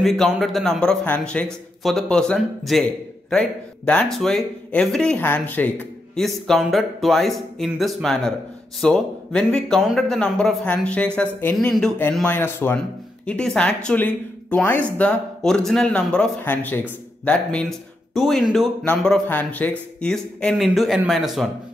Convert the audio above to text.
We counted the number of handshakes for the person J, right? That's why every handshake is counted twice in this manner. So when we counted the number of handshakes as n into n minus 1, it is actually twice the original number of handshakes. That means 2 into number of handshakes is n into n minus 1.